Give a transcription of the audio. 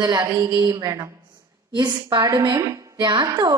അറിയുകയും വേണം. Is പാഠ് മേം രാത്.